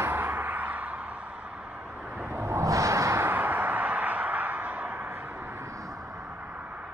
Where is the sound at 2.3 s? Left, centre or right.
Right.